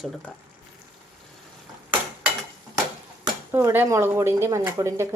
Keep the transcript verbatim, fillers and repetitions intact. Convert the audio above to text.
കൊടുക്കാം. ഇപ്പോൾ ഇവിടെ മുളക് പൊടിന്റെ മഞ്ഞൾപ്പൊടിന്റെ ഒക്കെ.